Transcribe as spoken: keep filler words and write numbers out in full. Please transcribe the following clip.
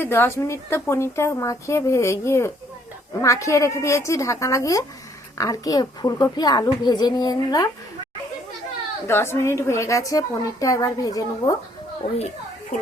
দশ মিনিট তো পনিরটা মাখিয়ে ইয়ে মাখিয়ে রেখে দিয়েছি ঢাকা লাগিয়ে। আর কি ফুলকপি আলু ভেজে নিয়ে নিলাম। দশ মিনিট হয়ে গেছে, পনিরটা এবার ভেজে নেবো। ওই।